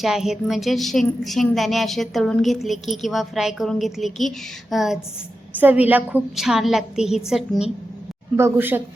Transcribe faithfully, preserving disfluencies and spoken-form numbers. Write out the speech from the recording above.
आहेत. म्हणजे शेंग शेंगदाणे असे तळून घेतले की किंवा फ्राय करून घेतले की चवीला खूप छान लागते ही चटणी. बघू शकता.